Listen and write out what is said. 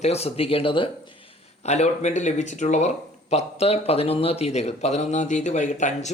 പ്രത്യേകം ശ്രദ്ധിക്കേണ്ടത്, അലോട്ട്മെൻറ്റ് ലഭിച്ചിട്ടുള്ളവർ 10, 11 തീയതികൾ, 11-ാം തീയതി വൈകിട്ട് 5.